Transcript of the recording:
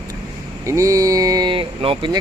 Ini nopinnya.